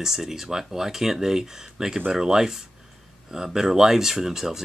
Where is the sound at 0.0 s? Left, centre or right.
Centre.